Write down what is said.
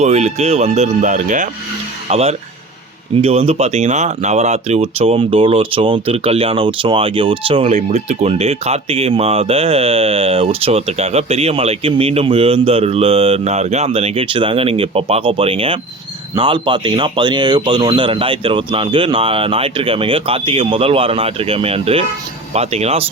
கோவிலுக்கு வந்திருந்தாருங்க. அவர் இங்கே வந்து பார்த்தீங்கன்னா நவராத்திரி உற்சவம், டோலோற்சவம், திருக்கல்யாண உற்சவம் ஆகிய உற்சவங்களை முடித்துக்கொண்டு கார்த்திகை மாத உற்சவத்துக்காக பெரிய மலைக்கு மீண்டும் எழுந்தருளினாருங்க. அந்த நிகழ்ச்சி தாங்க நீங்கள் இப்போ பார்க்க போகிறீங்க. நாள் பார்த்தீங்கன்னா 17/11/2024 ஞாயிற்றுக்கிழமைங்க. கார்த்திகை முதல் வார ஞாயிற்றுக்கிழமை அன்று பார்த்தீங்கன்னா.